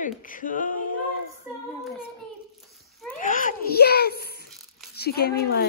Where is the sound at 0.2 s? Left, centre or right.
Left.